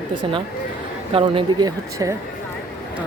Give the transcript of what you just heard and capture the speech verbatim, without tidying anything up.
লাগতেছে না, কারণ এদিকে হচ্ছে।